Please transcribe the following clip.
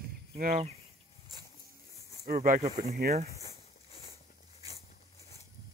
You know, we were back up in here.